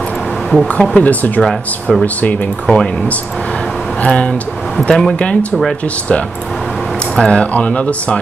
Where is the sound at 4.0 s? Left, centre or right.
Left.